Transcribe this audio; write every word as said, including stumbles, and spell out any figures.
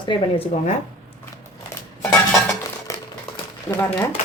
Subscribe பண்ணி வச்சுக்கோங்க. இங்கே பாருங்கள்.